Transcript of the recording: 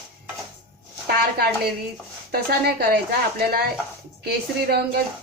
तार काढलेली, तसा नाही करायचा. आपल्याला केसरी रंग.